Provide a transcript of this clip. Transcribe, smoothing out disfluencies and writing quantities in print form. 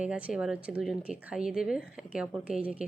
গেছে, এবার হচ্ছে দুজন কেক খাইয়ে দেবে একে অপরকে। এই যে কেক।